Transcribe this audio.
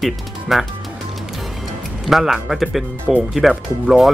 ปิดนะ ด้านหลังก็จะเป็นโป่งที่แบบคุมล้อ